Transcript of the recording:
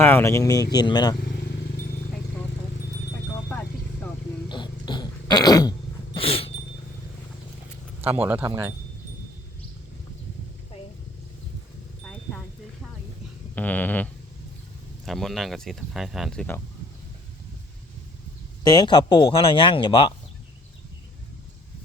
ข้าวนะยังมีกินไหมนะ ไปขอป้าที่สอบหนึ่ง ถ้าหมดแล้วทำไง ไปขายสารซื้อข้าวอีก อืม ถามมดนั่งกับสิขายทานซื้อเขา เต็งเขาปลูกเขาน่ะยั่งอยู่บ่